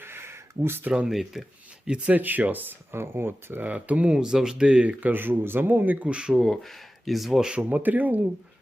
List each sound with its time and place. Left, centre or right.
0.0 s a sound: right
1.0 s speech: centre
2.0 s speech: right
2.9 s speech: right
3.6 s speech: right
4.9 s speech: right
6.1 s speech: right
6.4 s speech: centre
7.5 s speech: right